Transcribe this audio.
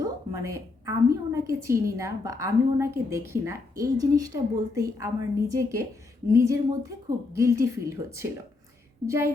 মানে আমি ওনাকে চিনি না বা আমি ওনাকে দেখি না, এই জিনিসটা বলতেই আমার নিজেকে নিজের মধ্যে খুব গিলটি ফিল হচ্ছিল। যাই।